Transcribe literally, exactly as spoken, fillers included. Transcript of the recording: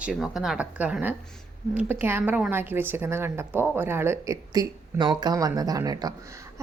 ഒക്കെ നടക്കുകയാണ്. ഇപ്പോൾ ക്യാമറ ഓണാക്കി വെച്ചേക്കുന്നത് കണ്ടപ്പോൾ ഒരാൾ എത്തി നോക്കാൻ വന്നതാണ് കേട്ടോ.